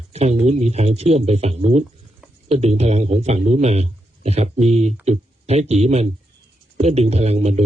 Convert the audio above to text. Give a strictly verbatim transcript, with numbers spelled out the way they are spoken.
ข้างนู้นมีทางเชื่อมไปฝั่งนู้น เพื่อดึงพลังของฝั่งนู้นมานะครับ มีจุดไทจีมัน เพื่อดึงพลังมาโดย